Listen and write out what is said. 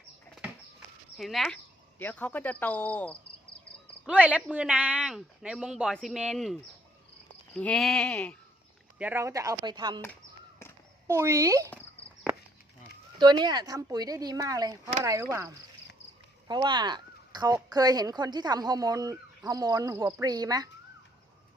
เห็นไหมเดี๋ยวเขาก็จะโต กล้วยเล็บมือนาง ในวงบ่อซีเมนต์ เฮ้ เดี๋ยวเราก็จะเอาไปทำ ปุ๋ย ตัวเนี้ยทำปุ๋ยได้ดีมากเลย เพราะอะไรรู้เปล่า เพราะว่าเขาเคยเห็นคนที่ทำฮอร์โมนหัวปลีไหม?